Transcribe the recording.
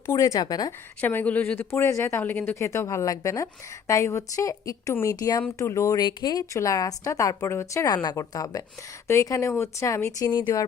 পুড়ে যাবে না। সেমাইগুলো যদি পুড়ে যায় তাহলে কিন্তু খেতেও ভালো লাগবে না। তাই হচ্ছে একটু medium to low রেখে চুলার আঁচটা তারপরে হচ্ছে রান্না করতে হবে। তো এখানে হচ্ছে আমি চিনি দেওয়ার